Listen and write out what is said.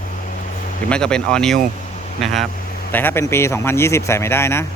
หรือไม่ก็เป็น All New นะครับ แต่ถ้าเป็นปี 2020 ใส่ไม่ได้นะ